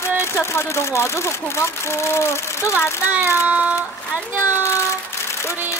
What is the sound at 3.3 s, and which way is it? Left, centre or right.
Child singing, centre.